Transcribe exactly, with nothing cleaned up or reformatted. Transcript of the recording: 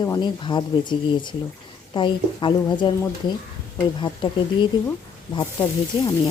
অনেক ভাত বেঁচে গিয়েছিল, তাই আলু ভাজার মধ্যে ওই ভাতটাকে দিয়ে দেবো। ভাতটা ভেজে আমি।